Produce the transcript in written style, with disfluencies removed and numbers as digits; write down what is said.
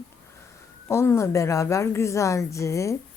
Onunla beraber güzelce.